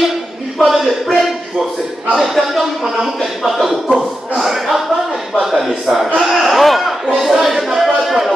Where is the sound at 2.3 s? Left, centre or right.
Centre.